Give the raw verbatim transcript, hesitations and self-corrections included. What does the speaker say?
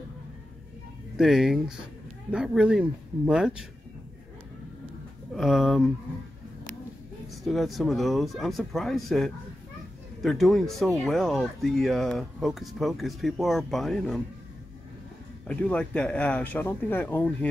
Things. Not really much. Um, still got some of those. I'm surprised that they're doing so well. The uh, Hocus Pocus, people are buying them. I do like that Ash. I don't think I own him.